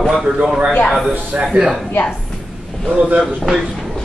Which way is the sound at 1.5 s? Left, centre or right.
Centre.